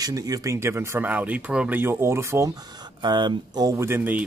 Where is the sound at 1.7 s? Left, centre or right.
Right.